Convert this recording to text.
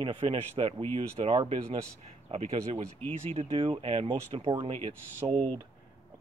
Finish that we used at our business because it was easy to do, and most importantly, it sold.